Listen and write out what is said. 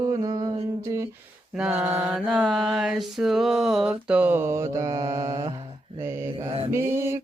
난 알 수 없도다. 내가 믿.